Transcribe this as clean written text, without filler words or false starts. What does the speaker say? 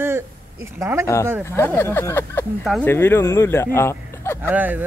നാണം കെടുത്താതെ, മാറ് അങ്ങോട്ട്. തള്ളു. ചെവിയിലൊന്നുമില്ല. അതായത്.